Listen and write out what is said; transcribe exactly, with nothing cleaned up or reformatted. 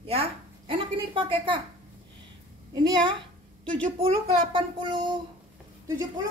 Ya, enak ini dipakai, Kak. Ini ya, tujuh puluh ke delapan puluh, tujuh puluh.